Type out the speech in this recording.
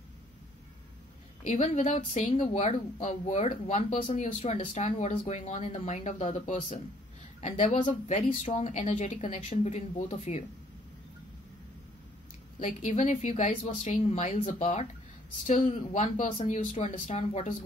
Even without saying a word, one person used to understand what is going on in the mind of the other person. And there was a very strong energetic connection between both of you. Like, even if you guys were staying miles apart, still one person used to understand what is